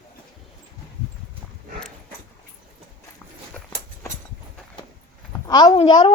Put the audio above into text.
આવું જારું.